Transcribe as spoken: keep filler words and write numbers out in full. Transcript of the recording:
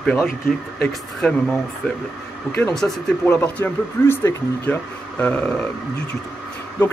Ampérage qui est extrêmement faible. Ok, donc ça c'était pour la partie un peu plus technique, hein, euh, du tuto. Donc